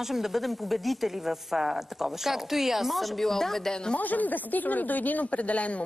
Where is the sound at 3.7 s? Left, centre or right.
Left.